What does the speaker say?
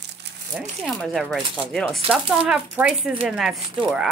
Let me see how much that rice costs. You know, stuff don't have prices in that store.